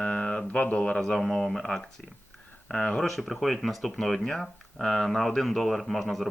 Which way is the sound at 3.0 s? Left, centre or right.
Centre.